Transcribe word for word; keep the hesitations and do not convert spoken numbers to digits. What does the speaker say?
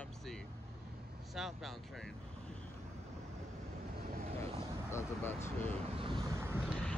Comes the southbound train. That's, that's about to.